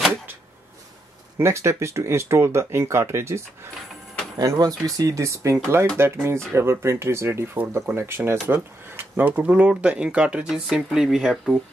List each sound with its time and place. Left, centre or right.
1.4 s speech: right
4.4 s speech: right; by 11.5 s centre